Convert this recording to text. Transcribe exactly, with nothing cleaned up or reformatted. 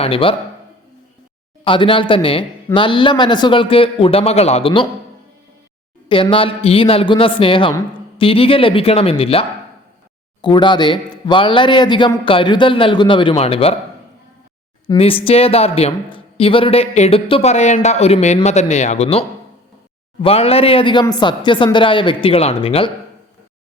ആണിവർ. അതിനാൽ തന്നെ നല്ല മനസ്സുകൾക്ക് ഉടമകളാകുന്നു. എന്നാൽ ഈ നൽകുന്ന സ്നേഹം തിരികെ ലഭിക്കണമെന്നില്ല. കൂടാതെ വളരെയധികം കരുതൽ നൽകുന്നവരുമാണിവർ. നിശ്ചയദാർഢ്യം ഇവരുടെ എടുത്തു പറയേണ്ട ഒരു മേന്മ തന്നെയാകുന്നു. വളരെയധികം സത്യസന്ധരായ വ്യക്തികളാണ് നിങ്ങൾ.